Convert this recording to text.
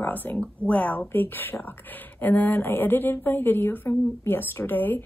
Crossing. Wow, big shock. And then I edited my video from yesterday.